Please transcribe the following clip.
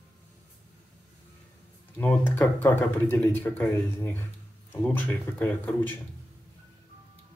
Но вот как определить, какая из них лучше и какая круче?